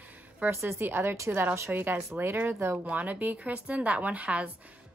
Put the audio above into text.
Versus the other two that I'll show you guys later, the Wannabe Kristen, that one has